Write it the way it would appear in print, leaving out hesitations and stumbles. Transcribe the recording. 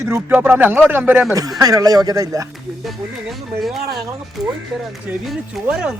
Group topper ആകുമ്പോൾ ഞങ്ങളോട് compare ചെയ്യാൻ പറ്റില്ല. അതിനുള്ള യോഗ്യത ഇല്ല. എന്റെ പൊന്നെ, ഇങ്ങനെ മെഴുകാടാ, ഞങ്ങളങ്ങ് പോയി തരാം. ചെവിയിൽ ചോര വന്നു.